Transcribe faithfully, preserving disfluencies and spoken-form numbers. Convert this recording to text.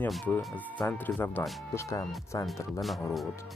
В центрі завдань. Натискаємо центр винагород.